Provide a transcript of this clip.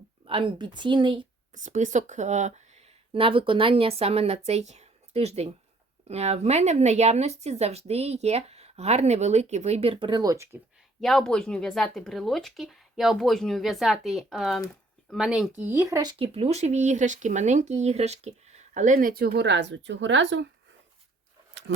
амбіційний список на виконання саме на цей тиждень. В мене в наявності завжди є гарний великий вибір брелочків. Я обожнюю в'язати брелочки, я обожнюю в'язати маленькі іграшки, плюшеві іграшки, маленькі іграшки, але не цього разу. Цього разу